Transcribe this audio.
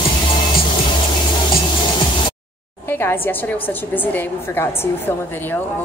Hey guys, yesterday was such a busy day, we forgot to film a video of what